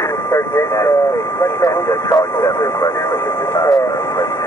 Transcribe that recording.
38, let you know who's responsible for this.